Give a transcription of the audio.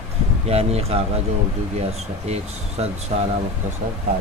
यानी खाका जो उर्दू की एक 100 साल मुख्तसर।